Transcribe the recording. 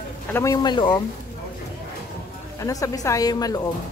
Alam mo yung maluom? Ano sa Bisaya yung maluom?